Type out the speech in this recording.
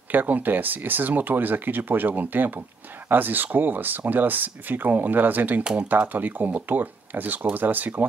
O que acontece? Esses motores aqui, depois de algum tempo, as escovas, onde elas ficam, onde elas entram em contato ali com o motor, as escovas elas ficam